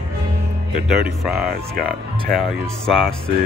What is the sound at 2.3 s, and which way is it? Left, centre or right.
Speech, centre.